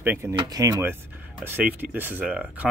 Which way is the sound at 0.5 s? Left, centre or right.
Right.